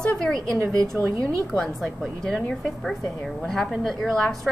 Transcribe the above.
Also very individual, unique ones, like what you did on your 5th birthday or what happened at your last